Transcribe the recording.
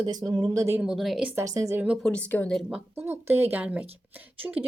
Desin umurumda değil moduna, isterseniz evime polis gönderin. Bak bu noktaya gelmek. Çünkü